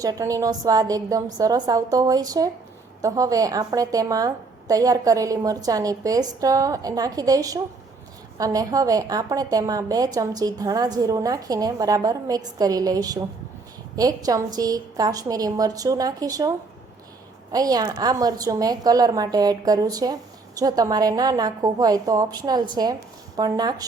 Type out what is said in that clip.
ચટણીનો સ્વાદ એકદમ સરસ આવતો હોય છે. તો હવે આપણે તેમાં તૈયાર કરેલી મરચાંની પેસ્ટ નાખી દઈશું અને હવે આપણે તેમાં 2 ચમચી ધાણા જીરું નાખીને બરાબર મિક્સ કરી લઈશું. 1 ચમચી કાશ્મીરી મરચું નાખીશું. અહીંયા આ મરચું મેં કલર માટે એડ કર્યું છે. જો તમારે ના નાખવું હોય તો ઓપ્શનલ છે, પણ નાખશો.